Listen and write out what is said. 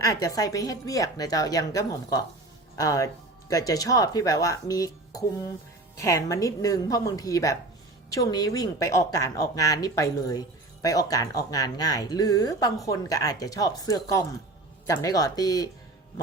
อาจจะใส่ไปเฮ็ดเวียกนะเจ้า อย่างแก้มหอมก็จะชอบตี้แบบว่ามีคลุมแขนมานิดนึง เพราะบางทีแบบช่วงนี้วิ่งไปออกก๋านออกงานนี่ไปเลย ไปออกก๋านออกงานง่าย หรือบางคนก็อาจจะชอบเสื้อก้อม จ๋ำได้ก่อตี้หม